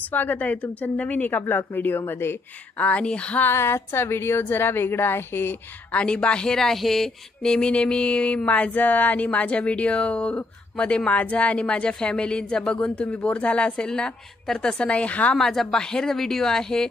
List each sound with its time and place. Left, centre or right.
0.1 s a woman's voice: left
2.8 s speech: left
3.4 s a woman's voice: left
5.9 s speech: left
8.5 s speech: left
15.5 s a woman's voice: centre